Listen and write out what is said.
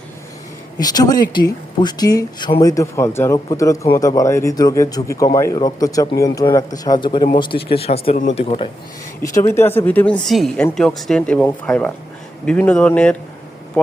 Strawberry একটি পুষ্টি সমৃদ্ধ ফল যা রোগ প্রতিরোধ ক্ষমতা বাড়ায়, হৃদরোগের ঝুঁকি কমায়, রক্তচাপ নিয়ন্ত্রণে রাখতে সাহায্য করে, মস্তিষ্কের স্বাস্থ্যের উন্নতি ঘটায়। স্ট্রবেরিতে আছে vitamin C, antioxidant এবং ফাইবার। বিভিন্ন ধরনের।